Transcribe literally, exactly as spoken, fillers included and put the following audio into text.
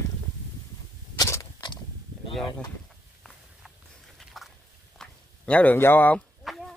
Đi vô thôi. Nhớ đường vô không?